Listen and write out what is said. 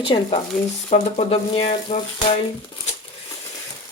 Wycięta, więc prawdopodobnie no tutaj.